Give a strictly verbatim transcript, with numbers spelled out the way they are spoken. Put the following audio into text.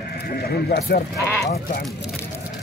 ولا هو البعثر قاطع.